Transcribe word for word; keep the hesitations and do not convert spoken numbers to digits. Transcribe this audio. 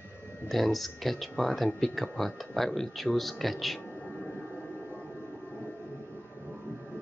Then sketch path and pick a path. I will choose sketch.